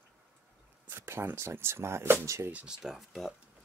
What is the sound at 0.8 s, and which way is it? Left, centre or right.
Speech, right.